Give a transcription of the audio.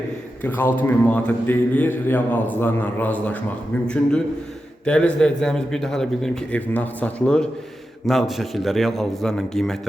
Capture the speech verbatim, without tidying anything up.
qırx altı min manata deyilir. Real alıcılarla razılaşmaq mümkündür. Dəyərli izləyicilərimiz, bir daha da bildirim ki, ev nağd satılır. Nağd şəkildə real alıcılarla qiymətlər.